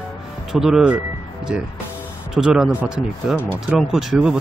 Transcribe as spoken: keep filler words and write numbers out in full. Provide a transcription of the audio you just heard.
조도를 이제 조절하는 버튼이 있고요. 뭐 트렁크 주유구.